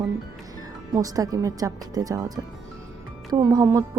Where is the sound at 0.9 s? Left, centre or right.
Centre.